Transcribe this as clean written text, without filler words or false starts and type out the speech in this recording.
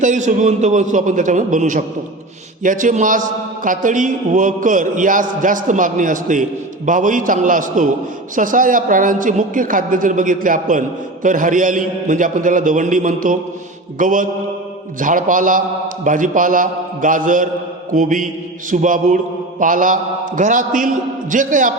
तरी शोभिवंत वस्तू आपण त्याच्यामध्ये बनवू शकतो. याचे मांस, कातडी व कर यास जास्त मागणी असते, भावही चांगला असतो. ससा या प्राण्यांचे मुख्य खाद्य जर बघितले आपण तर हरियाली, म्हणजे आपण त्याला दवंडी म्हणतो, गवत, झाडपाला, भाजीपाला, गाजर, कोबी, सुबाबूळ पाला, घरातील जे काही.